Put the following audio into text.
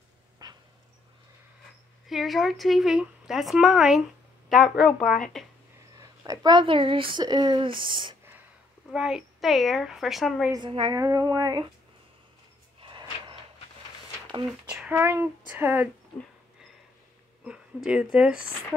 Here's our TV. That's mine. That robot. My brother's is right there for some reason. I don't know why. I'm trying to do this.